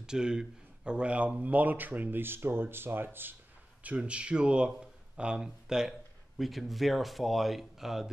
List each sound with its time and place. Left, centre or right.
0.0 s speech: centre; by 3.3 s right
4.0 s speech: right
6.3 s speech: centre